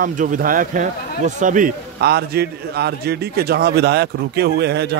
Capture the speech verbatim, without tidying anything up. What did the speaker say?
जो विधायक हैं वो सभी आरजेडी आरजेडी के जहां विधायक रुके हुए हैं, जहां।